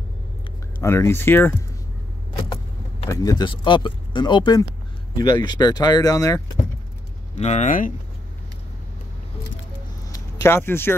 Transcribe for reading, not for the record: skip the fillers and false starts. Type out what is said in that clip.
Underneath here, if I can get this up and open, you've got your spare tire down there. All right. Captain's chair.